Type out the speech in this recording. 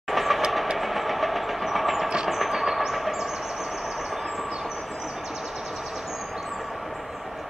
(no speech)